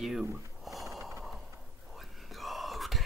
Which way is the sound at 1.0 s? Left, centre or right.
Right.